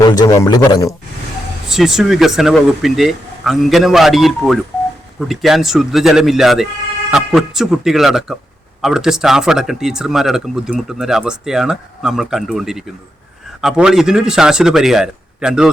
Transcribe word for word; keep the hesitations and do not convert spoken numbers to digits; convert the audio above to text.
Paul J Mampilly പറഞ്ഞു. ശിശു വികസന വകുപ്പിന്റെ അംഗനവാടിയിൽ പോലും കുടിക്കാൻ ശുദ്ധജലമില്ലാതെ ആ കൊച്ചു കുട്ടികളടക്കം, അവിടുത്തെ സ്റ്റാഫ് അടക്കം, ടീച്ചർമാരടക്കം ബുദ്ധിമുട്ടുന്ന ഒരവസ്ഥയാണ് നമ്മൾ കണ്ടുകൊണ്ടിരിക്കുന്നത്. അപ്പോൾ ഇതിനൊരു ശാശ്വത പരിഹാരം രണ്ട് ദിവസം.